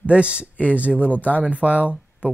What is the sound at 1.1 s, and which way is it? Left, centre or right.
Speech, left.